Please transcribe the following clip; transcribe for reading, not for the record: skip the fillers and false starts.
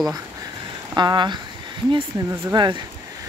А местные называют.